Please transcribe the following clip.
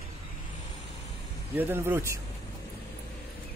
Jeden wrócił.